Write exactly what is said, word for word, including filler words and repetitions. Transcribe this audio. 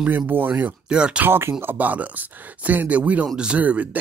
Being born here, they are talking about us, saying that we don't deserve it.